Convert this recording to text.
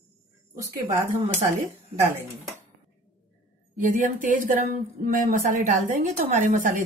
उसके बाद हम मसाले डालेंगे। यदि हम तेज गरम में मसाले डाल देंगे तो हमारे मसाले